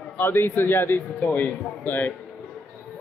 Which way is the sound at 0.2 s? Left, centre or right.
Left.